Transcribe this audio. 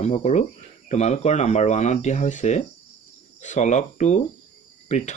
আৰম্ভ কৰোঁ। তোমালোকৰ নাম্বাৰ 1ত দিয়া হৈছে চলকটো পৃথক।